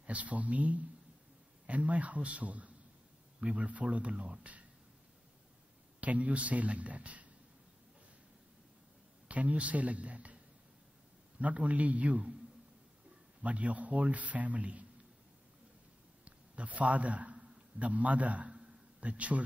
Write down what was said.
As for me and my household, we will follow the Lord. Can you say like that? Can you say like that? Not only you, but your whole family. The father, the mother, the children.